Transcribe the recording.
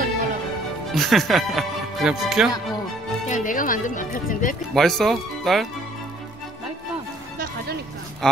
그냥 쿠키야? 그냥 내가 만든 맛 같은데? 맛있어? 딸? 맛있어. 나 가자니까.